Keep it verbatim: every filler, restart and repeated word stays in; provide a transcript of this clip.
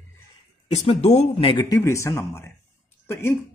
इसमें दो negative rational number है, तो इन।